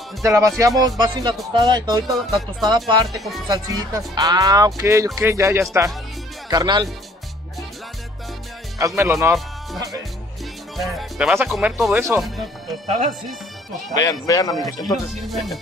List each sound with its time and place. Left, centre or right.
0.2 s speech: centre
3.1 s speech: centre
3.4 s speech: centre
8.7 s speech: centre
14.0 s speech: centre
14.8 s speech: centre